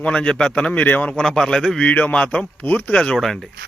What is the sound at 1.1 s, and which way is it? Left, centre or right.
Speech, centre.